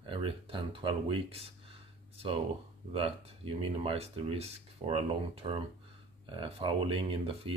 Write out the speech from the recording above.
every 10-12 weeks, so that you minimize the risk for a long-term fouling in the feed.